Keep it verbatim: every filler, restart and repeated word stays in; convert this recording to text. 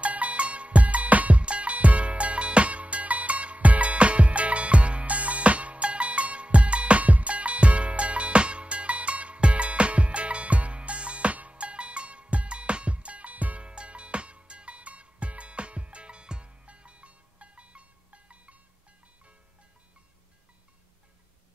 (no speech)